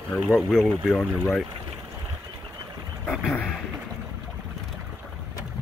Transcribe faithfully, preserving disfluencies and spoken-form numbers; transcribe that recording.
Or what wheel will be on your right.